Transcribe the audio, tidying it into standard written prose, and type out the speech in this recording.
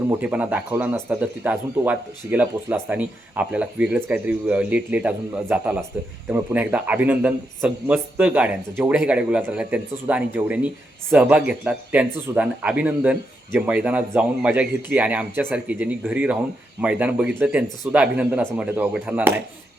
मोठेपणा दाखवला नसता तर तिथं अजून तो वाद शिगेला पोचला असता आणि आपल्याला वेगळंच काहीतरी लेट लेट अजून जाता आलं असतं. त्यामुळे पुन्हा एकदा अभिनंदन समस्त गाड्यांचं, जेवढ्याही गाड्या गुलालात राहिल्या त्यांचंसुद्धा आणि जेवढ्यांनी सहभाग घेतला त्यांचंसुद्धा आणि अभिनंदन जे मैदानात जाऊन मजा घेतली आणि आमच्यासारखे ज्यांनी घरी राहून मैदान बघितलं त्यांचंसुद्धा अभिनंदन असं म्हटलं तर अवघड ठरणार नाही.